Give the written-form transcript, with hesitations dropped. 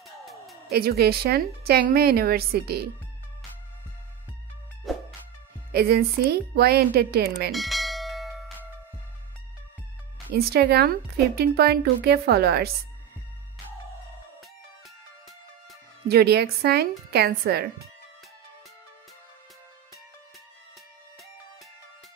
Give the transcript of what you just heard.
Education Chiang Mai University. Agency Y Entertainment. Instagram 15.2K followers. Zodiac sign Cancer.